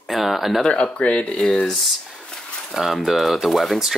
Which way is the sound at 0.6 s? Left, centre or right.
Left.